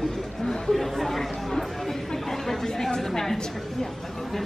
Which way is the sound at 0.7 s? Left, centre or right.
Centre.